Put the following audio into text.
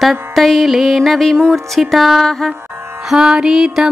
तत्तैलेन विमूर्छिताः। Harita.